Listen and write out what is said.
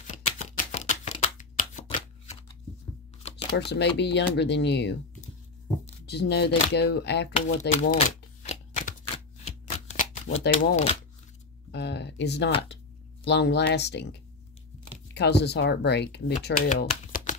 This person may be younger than you. Just know they go after what they want. What they want is not long-lasting. It causes heartbreak and betrayal.